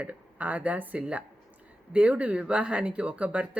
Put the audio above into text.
ఆదా సిల్లా. దేవుడు వివాహానికి ఒక భర్త.